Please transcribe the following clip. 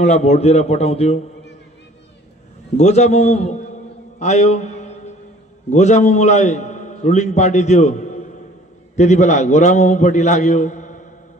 Vote दिएर पठाउँथ्यो। गोजामुमो आयो, गोजामुमोलाई ruling party थियो, त्यति बेला गोरामुमोपट्टि लाग्यो।